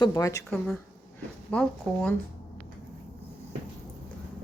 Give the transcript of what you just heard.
Собачками. Балкон.